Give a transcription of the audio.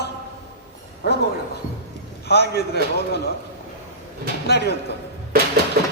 ಒಳಗೋಗೋಣ ಬಾ. ಹಾಗಿದ್ರೆ ಹೋಗೋಣ, ನಡೆಯುವಂಥದ್ದು.